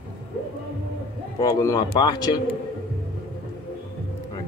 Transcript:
Polo numa parte.